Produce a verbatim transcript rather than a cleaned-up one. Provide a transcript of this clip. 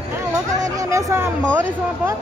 Alô, galerinha, meus amores, uma boa